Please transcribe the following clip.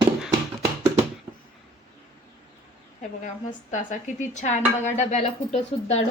हे बघा, मस्त असा किती छान बघा, डब्याला कुठं सुद्धा.